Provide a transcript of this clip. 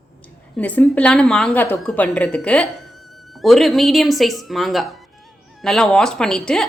இந்த சிம்பிளான மாங்காய் தொக்கு பண்ணுறதுக்கு ஒரு மீடியம் சைஸ் மாங்காய் நல்லா வாஷ் பண்ணிவிட்டு